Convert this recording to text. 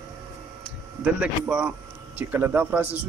دلته کې به چې کله دا پروسس.